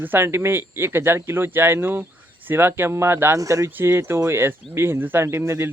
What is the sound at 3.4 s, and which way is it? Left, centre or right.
Speech, right.